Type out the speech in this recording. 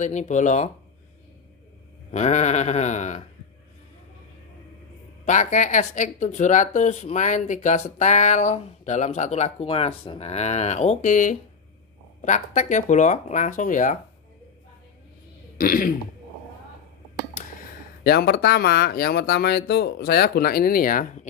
Ini bolo. Nah, pakai SX 700 main 3 setel dalam satu lagu, Mas. Nah, oke. Praktek ya bolo, langsung ya. Yang pertama itu saya gunain ini ya.